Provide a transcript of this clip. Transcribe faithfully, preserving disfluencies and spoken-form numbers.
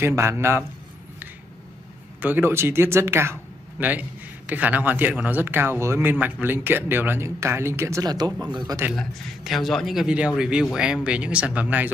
Phiên bản uh, với cái độ chi tiết rất cao. Đấy, cái khả năng hoàn thiện của nó rất cao, với main mạch và linh kiện đều là những cái linh kiện rất là tốt. Mọi người có thể là theo dõi những cái video review của em về những cái sản phẩm này.